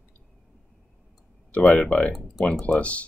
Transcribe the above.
divided by 1 plus